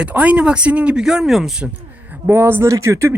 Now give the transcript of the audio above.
Evet, aynı bak senin gibi, görmüyor musun? Boğazları kötü.